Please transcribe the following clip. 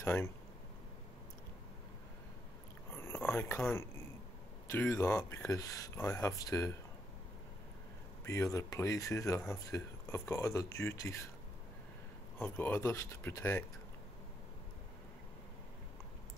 Time. I can't do that because I have to be other places, I've got other duties, I've got others to protect.